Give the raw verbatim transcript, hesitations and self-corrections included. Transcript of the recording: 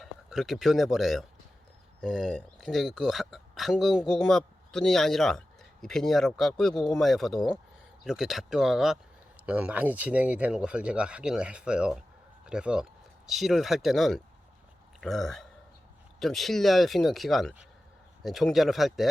그렇게 변해버려요. 예, 근데 그 황금 고구마 뿐이 아니라 이 베니하랍과 꿀고구마에서도 이렇게 잡종화가 어, 많이 진행이 되는 것을 제가 확인을 했어요. 그래서 씨를 살 때는 어, 좀 신뢰할 수 있는 기관, 종자를 살 때.